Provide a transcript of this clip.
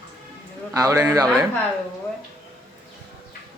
આવડે નહીં તો આવડે એમ? ના ફાવે હોય.